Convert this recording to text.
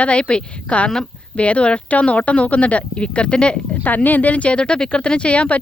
പോയി. കാരണം വേദ ഒരൊറ്റ നോട്ടം നോക്കുന്നുണ്ട്. വിക്രത്തിന്റെ തന്നെ എന്തെങ്കിലും ചെയ്തിട്ടോ വിക്രത്തിനെ ചെയ്യാൻ.